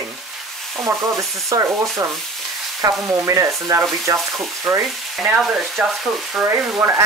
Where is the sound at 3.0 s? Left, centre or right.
Right.